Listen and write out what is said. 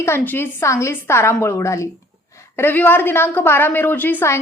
नागरिकांची चांगलीच तारांबळ उडाली. रविवार दिनांक 12 मे रोजी.